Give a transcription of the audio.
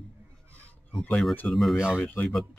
Some flavor to the movie, obviously, but